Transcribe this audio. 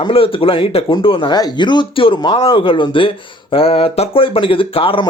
தமிழகத்துக்குள்ள நீட்டை கொண்டு வந்தாங்க. 21 மாணவர்கள் வந்து தற்கொலை பண்ணிக்கிறதுக்கு காரணம்.